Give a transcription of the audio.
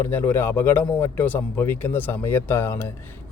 പറഞ്ഞാൽ ഒരു അപകടമോ മറ്റോ സംഭവിക്കുന്ന സമയത്താണ്.